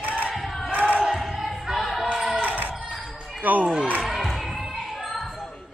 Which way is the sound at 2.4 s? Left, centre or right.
Right.